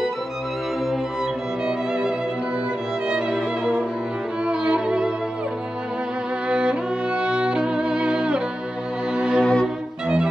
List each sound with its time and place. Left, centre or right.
4.5 s violin: centre
6.5 s music: centre
9.4 s music: centre